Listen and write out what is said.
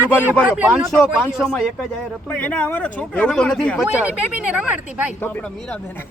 ઉભા રહ્યો, ઉભા રહ્યો. 500 500માં એક જ આયર હતું ને? એના અમારા છોકરા એવું તો નથી ને હું એની 50. બેબીને રમાડતી ભાઈ.